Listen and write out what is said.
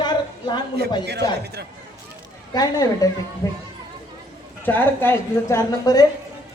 चार लहान मुलं पाहिजे, चार. काय नाही भेटायचे चार. काय तुझा 4 नंबर आहे.